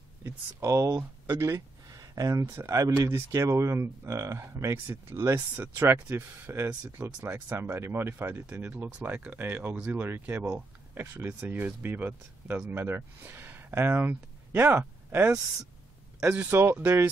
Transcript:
It's all ugly, and I believe this cable even makes it less attractive, as it looks like somebody modified it and it looks like a auxiliary cable. Actually, it's a USB, but doesn't matter. And yeah, as you saw, there is